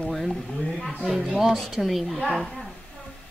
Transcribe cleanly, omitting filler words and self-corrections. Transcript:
We've lost too many people.